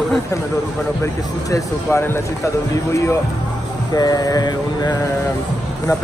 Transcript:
Che me lo rubano, perché è successo qua nella città dove vivo io che una